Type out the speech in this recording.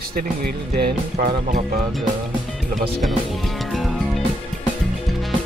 Steering wheel, then para makapag labas ka ng tubig.